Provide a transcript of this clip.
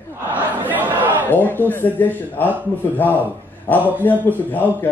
Auto suggestion, आत्म सुझाव। आप अपने आप को सुझाव क्या